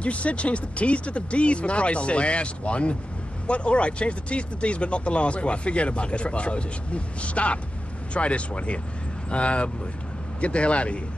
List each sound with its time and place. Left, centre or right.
0.0 s speech: left